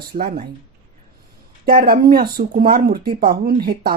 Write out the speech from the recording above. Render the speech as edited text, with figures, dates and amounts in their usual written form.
बसला नाही. त्या रम्य सुकुमार मूर्ती पाहून हे.